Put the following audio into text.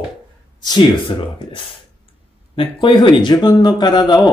治癒するわけです。ね、こういうふうに自分の体を